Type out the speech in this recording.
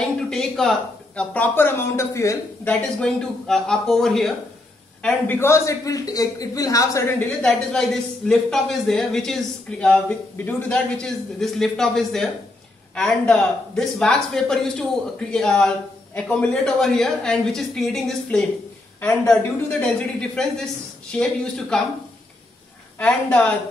To take a proper amount of fuel that is going to up over here, and because it will have certain delay, that is why this lift off is there, which is due to that, which is this lift off is there, and this wax vapor used to accumulate over here, and which is creating this flame, and due to the density difference this shape used to come, and